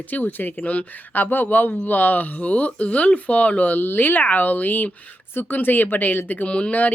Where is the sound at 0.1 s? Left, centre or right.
Left.